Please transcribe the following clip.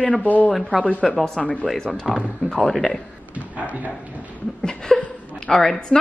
In a bowl and probably put balsamic glaze on top and call it a day. Happy, happy, happy. All right, it's